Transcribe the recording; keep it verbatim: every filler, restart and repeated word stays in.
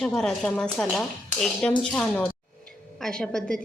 वर्षभराचा मसाला एकदम छान होतो. अशा पद्धती.